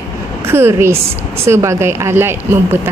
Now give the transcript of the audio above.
Keris sebagai alat mempertahankan.